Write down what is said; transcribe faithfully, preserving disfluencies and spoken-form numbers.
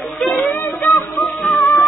दिल।